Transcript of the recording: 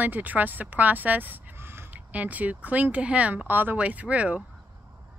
To trust the process and to cling to Him all the way through.